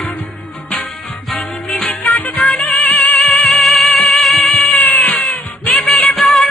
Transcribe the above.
ঝিলমিল চাঁদ দোলে নিবিড়।